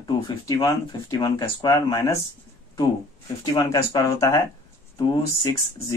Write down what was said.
2 51, 51 का square minus 2, 51 का square होता है 260।